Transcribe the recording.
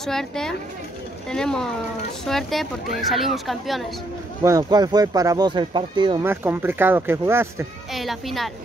Suerte, tenemos suerte porque salimos campeones. Bueno, ¿cuál fue para vos el partido más complicado que jugaste? La final.